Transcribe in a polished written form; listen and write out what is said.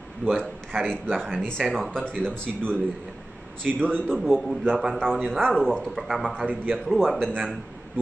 2 hari belakangan ini saya nonton film Sidul gitu ya. Sidul itu 28 tahun yang lalu waktu pertama kali dia keluar dengan